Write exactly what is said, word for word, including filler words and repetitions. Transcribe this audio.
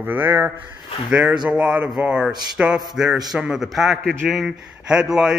Over there. There's a lot of our stuff. There's some of the packaging, headlights.